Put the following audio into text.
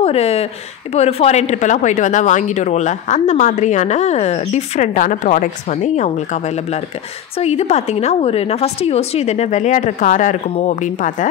இப்போ ஒரு ஃபாரின் ட்ரிப்பெல்லாம் போயிட்டு வந்தால் வாங்கிட்டு வருவோம்ல, அந்த மாதிரியான டிஃப்ரெண்ட்டான ப்ராடக்ட்ஸ் வந்து இங்கே அவங்களுக்கு அவைலபிளாக இருக்குது. ஸோ இது பார்த்திங்கன்னா ஒரு நான் ஃபஸ்ட்டு யோசிச்சு இது என்ன விளையாடுற காராக இருக்குமோ அப்படின்னு பார்த்தேன்.